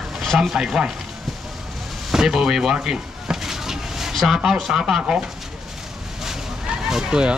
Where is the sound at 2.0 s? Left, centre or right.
Centre.